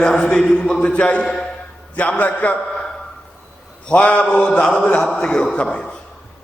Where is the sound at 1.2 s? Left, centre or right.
Centre.